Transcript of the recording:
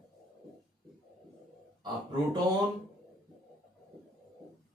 A proton.